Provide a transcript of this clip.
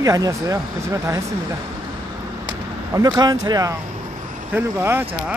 게 아니었어요. 그렇지만 다 했습니다. 완벽한 차량 벨루가. 자,